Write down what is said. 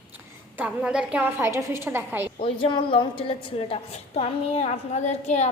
তো আপনাদেরকে আমার ফাইটার ফিশটা দেখাই। ওই যে আমার লং টেলের ছেলেটা। তো আমি আপনাদেরকে।